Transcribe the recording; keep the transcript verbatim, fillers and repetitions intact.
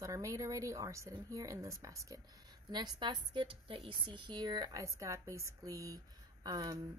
That are made already are sitting here in this basket. The next basket that you see here, it's got basically um,